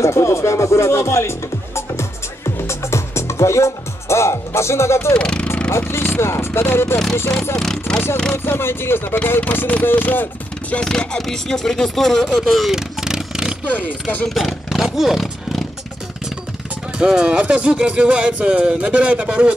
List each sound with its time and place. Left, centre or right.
0.0 s speech: left
1.8 s music: left
5.1 s speech: centre
5.7 s speech: left
7.5 s speech: centre
8.5 s speech: left
10.7 s speech: centre
13.7 s speech: left
14.3 s roar: centre
17.0 s speech: centre